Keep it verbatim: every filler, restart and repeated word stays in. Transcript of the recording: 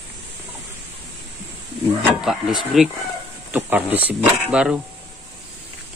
Buka disc brake, tukar disc brake baru.